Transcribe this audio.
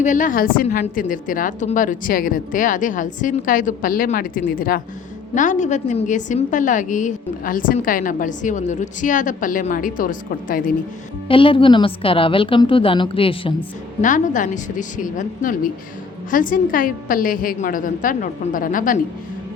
ನೀವೆಲ್ಲ ಹಲಸಿನ ಹಣ್ಣು ತಿಂದಿರ್ತೀರಾ, ತುಂಬ ರುಚಿಯಾಗಿರುತ್ತೆ. ಅದೇ ಹಲಸಿನಕಾಯ್ದು ಪಲ್ಯ ಮಾಡಿ ತಿಂದಿದ್ದೀರಾ? ನಾನಿವತ್ತು ನಿಮಗೆ ಸಿಂಪಲ್ಲಾಗಿ ಹಲಸಿನಕಾಯಿನ ಬಳಸಿ ಒಂದು ರುಚಿಯಾದ ಪಲ್ಯ ಮಾಡಿ ತೋರಿಸ್ಕೊಡ್ತಾ ಇದ್ದೀನಿ. ಎಲ್ಲರಿಗೂ ನಮಸ್ಕಾರ, welcome to Danu creations. ನಾನು ದಾನೇಶ್ವರಿ ಶೀಲ್ವಂತ್ ನುಲ್ವಿ. ಹಲಸಿನಕಾಯಿ ಪಲ್ಯ ಹೇಗೆ ಮಾಡೋದಂತ ನೋಡ್ಕೊಂಡು ಬರೋಣ ಬನ್ನಿ.